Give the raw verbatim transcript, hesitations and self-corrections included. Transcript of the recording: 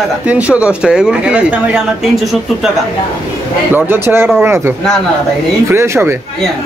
তিনশো দশ টাকা। এগুলো কি আমরা তিনশো সত্তর টাকা। লজ্জার ছেঁড়া কাটা হবে না তো? না না ভাই, ফ্রেশ হবে। হ্যাঁ।